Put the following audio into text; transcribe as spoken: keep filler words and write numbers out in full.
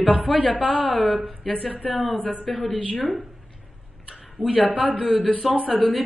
Et parfois, il n'y a pas, euh, il y a certains aspects religieux où il n'y a pas de, de sens à donner.